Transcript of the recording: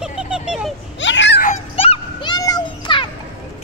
Dia lompat.